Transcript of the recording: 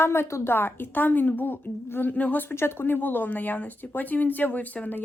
Саме туди. І там він був, його спочатку не було в наявності, потім він з'явився в наявності.